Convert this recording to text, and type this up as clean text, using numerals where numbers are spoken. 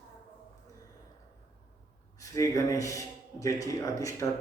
श्री गणेश ज्याची अधिष्ठात.